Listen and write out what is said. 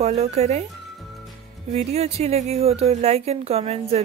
Follow करें। Video अच्छी लगी हो तो like and comment ज़रूर।